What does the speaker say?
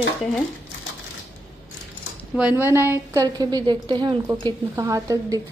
लेते हैं, one one आई करके भी देखते हैं उनको कितना कहाँ तक दिख।